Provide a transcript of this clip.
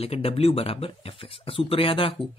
એટલે કે ડબલ્યુ બરાબર એફએસ. આ સૂત્ર યાદ રાખવું.